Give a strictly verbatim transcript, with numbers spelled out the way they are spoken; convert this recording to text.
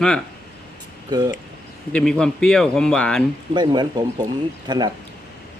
อ่ะ คือ มันจะมีความเปรี้ยวความหวาน ไม่เหมือนผมผมถนัด